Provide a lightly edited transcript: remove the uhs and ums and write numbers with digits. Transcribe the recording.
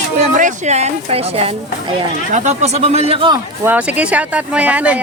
Fresh yan, fresh yan. Ayan. Shoutout po sa pamilya ko. Wow, sige, shoutout mo yan. Ayan.